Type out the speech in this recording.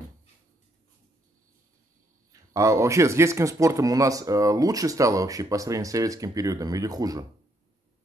А вообще с детским спортом у нас лучше стало вообще по сравнению с советским периодом или хуже?